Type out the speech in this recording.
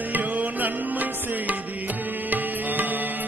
நன்மை செய்தீரே.